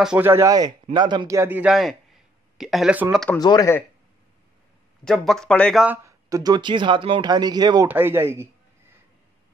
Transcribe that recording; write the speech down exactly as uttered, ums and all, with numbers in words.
सोचा जाए, ना धमकियां दी जाएं कि अहले सुन्नत कमज़ोर है। जब वक्त पड़ेगा तो जो चीज़ हाथ में उठाने की है वो उठाई जाएगी।